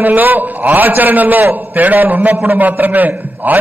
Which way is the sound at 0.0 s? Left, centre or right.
Right.